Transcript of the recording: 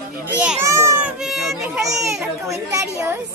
Bien. No olviden dejarle en los comentarios.